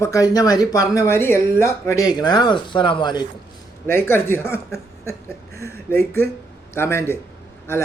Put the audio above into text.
ഇപ്പം കഴിഞ്ഞ മാതിരി പറഞ്ഞ മാതിരി എല്ലാം റെഡി ആയിക്കണേ. അസ്സലാമു അലൈക്കും. ലൈക്ക് അടിക്കുക, ലൈക്ക്, കമൻറ്റ്. അല്ല.